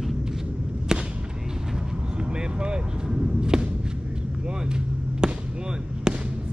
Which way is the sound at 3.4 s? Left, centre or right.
Right.